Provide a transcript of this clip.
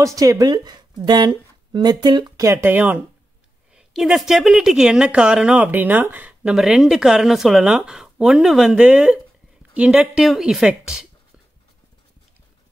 Stable than methyl cation. இந்த ஸ்டெபிலிட்டிக்கு என்ன காரணம் அப்படின்னா நம்ம ரெண்டு காரணம் சொல்லலாம். ஒன்று வந்து இண்டக்டிவ் இஃபெக்ட்.